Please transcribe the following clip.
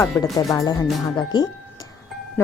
ಆಗಿಬಿಡುತ್ತೆ ಬಾಳೆಹಣ್ಣು. ಹಾಗಾಗಿ.